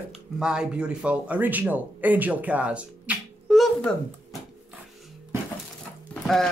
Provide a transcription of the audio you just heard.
My beautiful original angel cards. Love them.